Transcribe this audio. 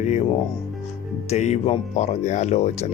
കഴിയുമോ? ദൈവം പറഞ്ഞ ആലോചന.